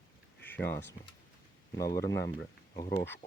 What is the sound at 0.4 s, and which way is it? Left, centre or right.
Speech, centre.